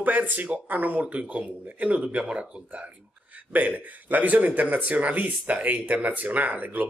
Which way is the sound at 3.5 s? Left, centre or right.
Right.